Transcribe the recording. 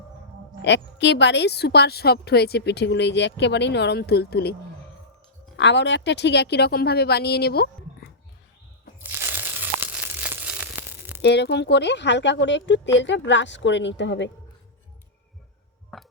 একেবারেই super soft হয়েছে পিঠেগুলো, এই যে একেবারেই নরম তুলতুলে। আবারও একটা ঠিক একই রকমভাবে বানিয়ে নেব। এরকম করে হালকা করে একটু তেলটা ব্রাশ করে নিতে হবে।